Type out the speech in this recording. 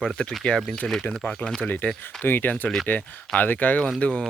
படுத்துட்ருக்கியா அப்படின்னு சொல்லிட்டு வந்து பார்க்கலான்னு சொல்லிட்டு தூங்கிட்டேன்னு சொல்லிட்டு அதுக்காக வந்து.